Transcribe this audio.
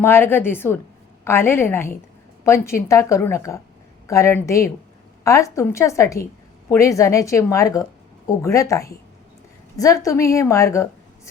मार्ग दिसून आलेले नाहीत, पण चिंता करू नका, कारण देव आज तुमच्यासाठी पुढे जाण्याचे मार्ग उघडत आहे. जर तुम्ही हे मार्ग.